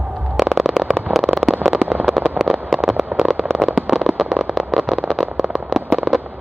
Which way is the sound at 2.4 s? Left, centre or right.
Centre.